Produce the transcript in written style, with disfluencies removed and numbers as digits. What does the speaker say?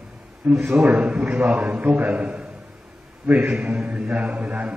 那么所有人不知道的人都该问，为什么人家要回答你？